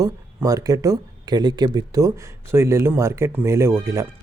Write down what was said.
Market ಕೆಳಕ್ಕೆ ಬಿತ್ತು. So ಇಲ್ಲೆಲ್ಲೂ market ಮೇಲೆ ಹೋಗಿಲ್ಲ.